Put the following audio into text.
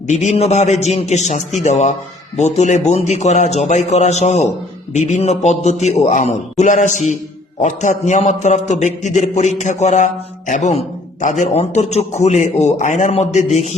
বিভিন্নভাবে জিনকে শাস্তি দেওয়া, বোতলে বন্দি করা, জবাই করা সহ বিভিন্ন পদ্ধতি ও আমল। তুলারাশি অর্থাৎ নিয়ামতপ্রাপ্ত ব্যক্তিদের পরীক্ষা করা এবং তাদের অন্তর্চোখ খুলে ও আয়নার মধ্যে দেখিয়ে।